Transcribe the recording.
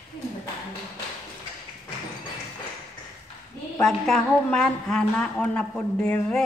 Pagkahuman, anaon na pod dire.